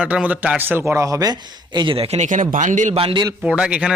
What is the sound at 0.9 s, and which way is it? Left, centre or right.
Speech, right.